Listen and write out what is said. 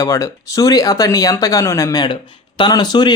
వాడు. సూరి అతన్ని ఎంతగానో నమ్మాడు. తనను సూరి.